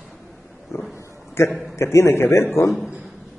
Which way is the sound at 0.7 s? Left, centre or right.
Left.